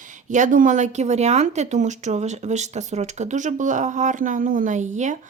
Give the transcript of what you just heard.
Я думала, які варіанти, тому що вишита сорочка дуже була гарна, ну вона і є.